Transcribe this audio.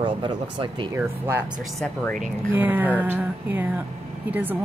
But it looks like the ear flaps are separating and coming apart. Yeah. He doesn't